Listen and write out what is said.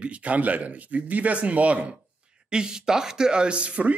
Ich kann leider nicht. Wie wär's denn morgen? Ich dachte, als